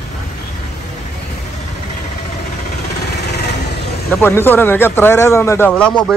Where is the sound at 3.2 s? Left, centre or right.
Left.